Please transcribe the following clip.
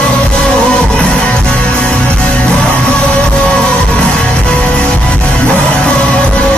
(no speech)